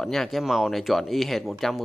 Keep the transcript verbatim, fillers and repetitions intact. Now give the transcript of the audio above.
Nha, cái màu này chuẩn y hệt một trăm.